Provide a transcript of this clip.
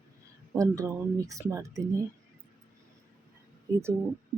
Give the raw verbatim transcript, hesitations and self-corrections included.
ಒಂದು round mix ಮಾಡ್ತೀನಿ. ಇದು.